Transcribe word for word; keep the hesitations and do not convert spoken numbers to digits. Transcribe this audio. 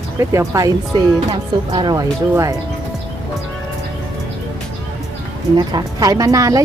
ก๋วยเตี๋ยวปลาอินทรีน้ำซุปอร่อยด้วย นี่นะคะ ขายมานานแล้ว